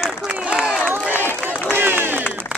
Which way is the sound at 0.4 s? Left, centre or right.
Centre.